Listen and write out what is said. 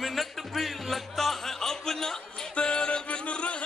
Minute भी लगता है अब ना तेरे बिन।